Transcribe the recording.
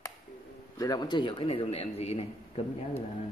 Đây là vẫn chưa hiểu cái này dùng để làm gì này. Cấm nhá là.